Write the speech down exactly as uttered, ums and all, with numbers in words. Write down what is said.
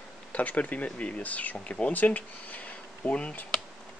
Touchpad, wie wir, wie wir es schon gewohnt sind. Und